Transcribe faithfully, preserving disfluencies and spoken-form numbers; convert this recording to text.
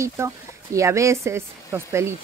Y a veces los pelitos.